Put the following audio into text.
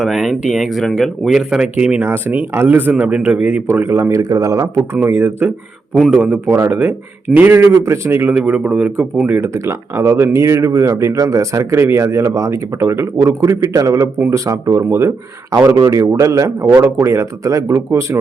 Anti ஆக்சிடென்ட்கள், உயர்தர கிருமி நாசினி, அல்லிசின் அப்படின்ற வேதிப்பொருட்கள் எல்லாம் இருக்கிறதால தான் புற்றுநோய் எதிர்த்து பூண்டு வந்து போராடுது. நீரிழிவு பிரச்சனைகள் வந்து விடுபடுவதற்கு பூண்டு எடுத்துக்கலாம். அதாவது நீரிழிவு அப்படின்ற அந்த சர்க்கரை வியாதியால் பாதிக்கப்பட்டவர்கள் ஒரு குறிப்பிட்ட அளவில் பூண்டு சாப்பிட்டு வரும்போது அவர்களுடைய உடலில் ஓடக்கூடிய ரத்தத்தில் குளுக்கோஸினுடைய